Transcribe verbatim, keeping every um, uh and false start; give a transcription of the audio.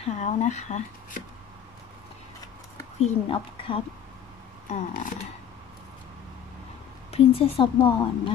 ท้านะคะ Queen of Cup อ่า Princess of Wands.